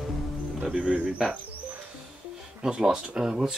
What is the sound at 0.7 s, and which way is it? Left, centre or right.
Speech, centre.